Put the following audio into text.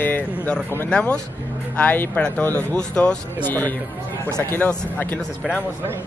Lo recomendamos. Hay para todos los gustos. Es correcto. Pues aquí los esperamos, ¿no?